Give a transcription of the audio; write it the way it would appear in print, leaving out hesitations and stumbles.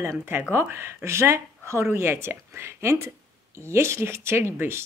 Tego, że chorujecie. Więc jeśli chcielibyście